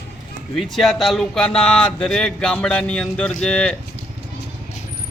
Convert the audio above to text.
વિછિયા તાલુકાના દરેક ગામડાની અંદર જે